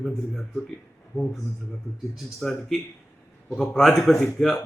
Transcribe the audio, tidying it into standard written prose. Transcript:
ముఖ్యమంత్రి గారితో, ఉప ముఖ్యమంత్రి గారితో చర్చించడానికి ఒక ప్రాతిపదికగా.